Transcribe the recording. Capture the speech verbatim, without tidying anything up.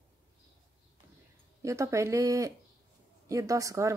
यो तपाईहरुले यो दस घर।